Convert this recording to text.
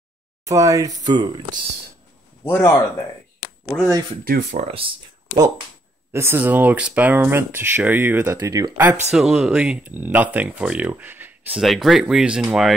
Fortified foods. What are they? What do they do for us? Well, this is a little experiment to show you that they do absolutely nothing for you. This is a great reason why